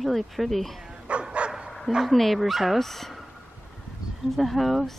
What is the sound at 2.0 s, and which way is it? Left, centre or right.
Speech, centre.